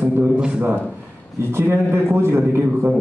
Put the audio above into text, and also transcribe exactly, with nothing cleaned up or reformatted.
んでおりますが、一連で工事ができる区間。